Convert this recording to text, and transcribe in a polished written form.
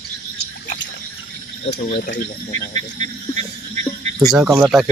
তো যাই হোক, আমরা টাকি।